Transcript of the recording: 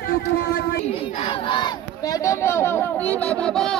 Madam Mehbooba.